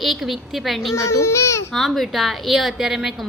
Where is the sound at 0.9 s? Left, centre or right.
Left.